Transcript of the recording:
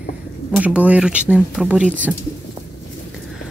Можно было и ручным пробуриться.